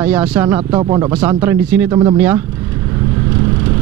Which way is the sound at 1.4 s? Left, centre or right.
Centre.